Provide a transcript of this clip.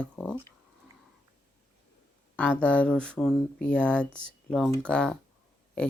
দেখো, আদা, রসুন, পেঁয়াজ, লঙ্কা।